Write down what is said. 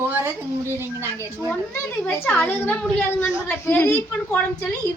போறது முடியலைங்க நாங்க. சொன்னதை வச்சு அழுகவே முடியாதுங்க நண்பர்களே. பெரிய பொண்ணு உடம்பு.